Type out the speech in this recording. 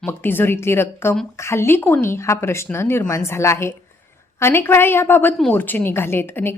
मग तिजोरीतली रक्कम खाल्ली कोणी हा प्रश्न निर्माण झाला आहे. अनेक वेळा याबाबत मोर्चे निघालेत. अनेक.